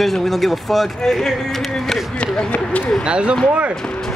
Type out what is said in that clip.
And we don't give a fuck. Hey, here, right here. Now there's no more.